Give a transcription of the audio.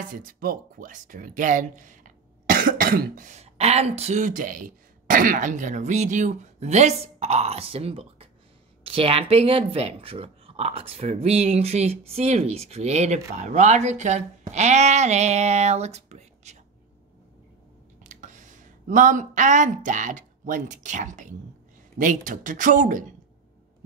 It's Bookquester again, and today I'm gonna read you this awesome book, Camping Adventure, Oxford Reading Tree series created by Roger Kemp and Alex Bridge. Mom and Dad went camping. They took the children.